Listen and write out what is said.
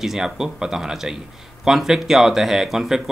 चीज़ें आपको पता होना चाहिए। कॉन्फ्लिक्ट क्या होता है, कॉन्फ्लिक्ट।